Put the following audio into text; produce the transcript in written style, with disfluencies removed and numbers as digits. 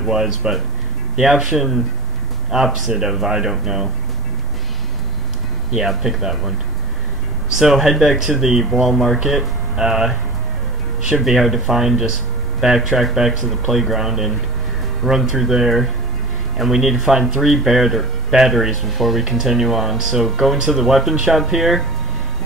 Was, but the option opposite of I don't know. Yeah, pick that one. So head back to the wall market. Should be hard to find, just backtrack back to the playground and run through there. And we need to find 3 batteries before we continue on. So go into the weapon shop here.